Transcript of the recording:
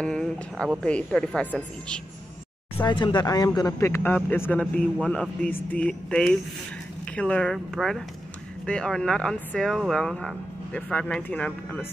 I will pay 35 cents each. Next item that I am gonna pick up is gonna be one of these Dave Killer bread. They are not on sale. Well, they're $5.19. I'm